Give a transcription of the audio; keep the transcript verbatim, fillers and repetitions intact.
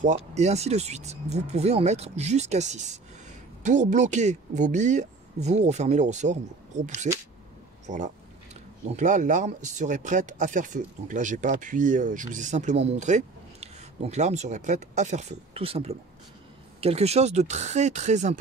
trois, et ainsi de suite. Vous pouvez en mettre jusqu'à six. Pour bloquer vos billes, vous refermez le ressort, vous repoussez. Voilà. Donc là, l'arme serait prête à faire feu. Donc là, j'ai pas appuyé, je vous ai simplement montré. Donc l'arme serait prête à faire feu, tout simplement. Quelque chose de très très important.